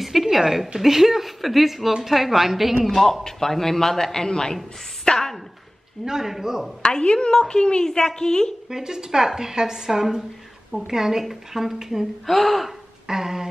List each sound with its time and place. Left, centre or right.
0.0 s a sound: centre
0.6 s speech: centre
2.9 s a man's voice: centre
5.1 s speech: left
6.0 s speech: centre
6.8 s a woman's voice: left
8.6 s a woman's voice: centre
12.3 s speech: centre
13.0 s a sound: centre